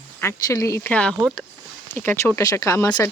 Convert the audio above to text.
Actually इथे आहोत एका छोट्याशा कामासाठी.